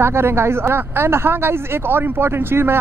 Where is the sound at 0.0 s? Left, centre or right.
Right.